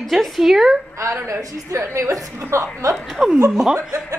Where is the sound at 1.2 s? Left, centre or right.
Right.